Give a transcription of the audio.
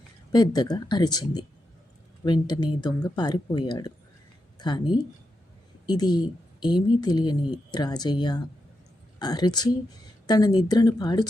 పెద్దగా అరిచింది. వెంటనే దొంగ పారిపోయాడు. కానీ ఇది ఏమీ తెలియని రాజయ్య అరిచి తన నిద్రను పాడు.